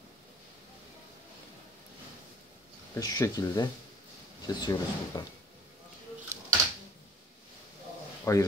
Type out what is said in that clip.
Ve şu şekilde kesiyoruz buradan.